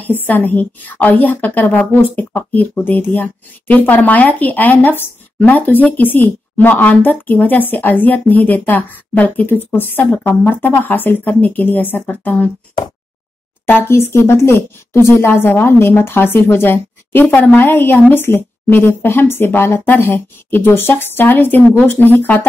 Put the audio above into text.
हिस्सा नहीं, और यह कहकर वह गोश्त एक फकीर को दे दिया। फिर फरमाया कि ऐ नफ्स, मैं तुझे किसी मुआंदत की वजह से अजियत नहीं देता, बल्कि तुझको सब्र का मर्तबा हासिल करने के लिए ऐसा करता हूँ, ताकि इसके बदले तुझे लाजवाल नेमत हासिल हो जाए। फिर फरमाया, यह मिसल मेरे फहम से बालातर है कि जो शख्स 40 दिन गोश्त नहीं खाता।